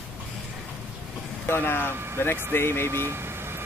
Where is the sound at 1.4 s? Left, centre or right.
Left.